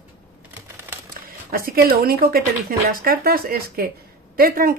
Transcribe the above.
Así que lo único que te dicen las cartas es que te tranquilices.